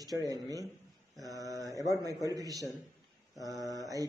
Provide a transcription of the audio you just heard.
Mr. Yangmi. About my qualification, I